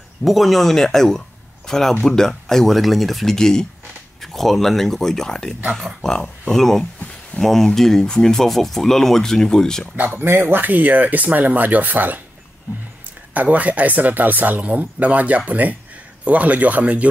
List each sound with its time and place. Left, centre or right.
0.2 s speech: centre
9.9 s speech: right
10.2 s speech: right
13.3 s speech: right